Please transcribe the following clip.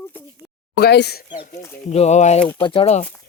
Guys, જો હવે ઉપર ચડો.